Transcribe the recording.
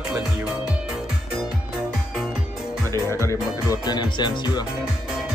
Rất là nhiều. Và để cho điểm một cái ruột cho anh em xem xíu rồi.